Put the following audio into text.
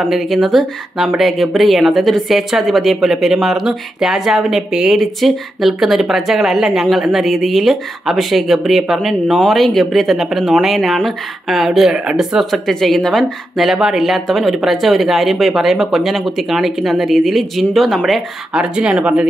പറഞ്ഞിരിക്കുന്നത് നമ്മുടെ ഗബ്രിയാണ്. അതായത് ഒരു സ്വേച്ഛാധിപതിയെ പോലെ പെരുമാറുന്നു, രാജാവിനെ പേടിച്ച് നിൽക്കുന്ന ഒരു പ്രജകളല്ല ഞങ്ങൾ എന്ന രീതിയിൽ അഭിഷേക് ഗബ്രിയെ പറഞ്ഞു. നോറയും ഗബ്രിയെ തന്നെ പറഞ്ഞു നുണയനാണ്, ഡിസ്റെസ്പെക്റ്റ് ചെയ്യുന്നവൻ, നിലപാടില്ലാത്തവൻ, ഒരു പ്രജ ഒരു കാര്യം പോയി പറയുമ്പോൾ കൊഞ്ഞനം കുത്തി കാണിക്കുന്നു എന്ന രീതിയിൽ ജിൻഡോ നമ്മുടെ അർജുനാണ് പറഞ്ഞിരിക്കുന്നത്.